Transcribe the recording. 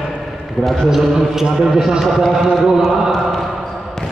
Gracze lotniska, będzie szansa teraz na gola.